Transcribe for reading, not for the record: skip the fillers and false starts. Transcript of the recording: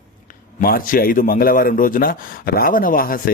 మార్చి 5 మంగళవారం రోజున రావణవాహ.